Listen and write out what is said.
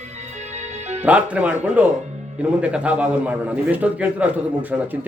ಪ್ರಾರ್ಥನೆ ಮಾಡಿಕೊಂಡು ಇನ್ನು ಮುಂದೆ ಕಥಾಭಾಗವನ್ನು ಮಾಡೋಣ. ನೀವು ಎಷ್ಟೊತ್ತು ಕೇಳ್ತೀರೋ ಅಷ್ಟೊತ್ತು ಮುಗಿಸೋಣ, ಚಿಂತೆ.